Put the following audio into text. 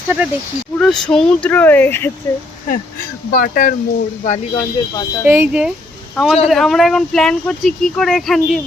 দেখি পুরো সমুদ্র হয়ে গেছে। বাটার মোড়, বালিগঞ্জের বাটার। এই যে আমরা এখন প্ল্যান করছি কি করে এখান দিয়ে।